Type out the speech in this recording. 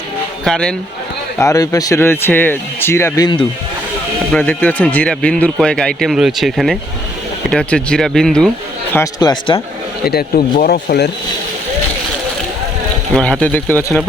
Current. আর ওই পাশে রয়েছে জিরা বিন্দু। আপনারা দেখতে পাচ্ছেন জিরা বিন্দুর কয়েক আইটেম রয়েছে এখানে। এটা হচ্ছে জিরা বিন্দু ফার্স্ট ক্লাসটা, এটা একটু বড় ফলের। আমার হাতে দেখতে পাচ্ছেন আপনারা।